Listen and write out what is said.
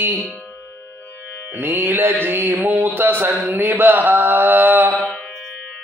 நீலஜீமூத சந்நிபஹ.